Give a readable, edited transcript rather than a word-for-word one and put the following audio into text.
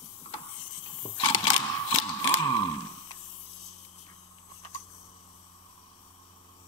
(no speech)